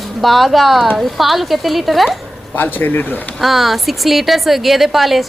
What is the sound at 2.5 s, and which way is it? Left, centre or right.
Speech, left.